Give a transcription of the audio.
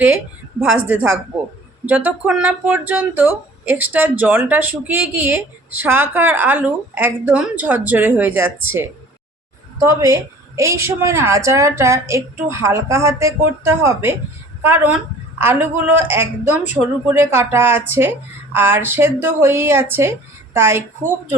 ভাজতে থাকবো যতক্ষণ না পর্যন্ত এক্সট্রা জলটা শুকিয়ে গিয়ে শাক আর আলু একদম ঝরঝরে হয়ে যাচ্ছে। তবে এই সময় নাড়াচাড়াটা একটু হালকা হাতে করতে হবে, কারণ আলুগুলো একদম সরু করে কাটা আছে আর সেদ্ধ হয়েই আছে, তাই খুব।